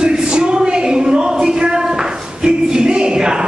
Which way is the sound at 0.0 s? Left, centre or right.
Centre.